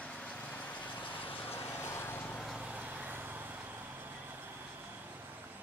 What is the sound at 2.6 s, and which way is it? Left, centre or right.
Vehicle, centre.